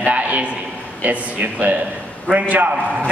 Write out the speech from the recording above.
That easy. It's Euclid. Great job.